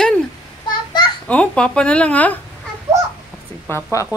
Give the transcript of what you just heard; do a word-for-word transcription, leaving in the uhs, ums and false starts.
Yan. Papa. Oh, Papa na lang ha. Apo. Si Papa, ako.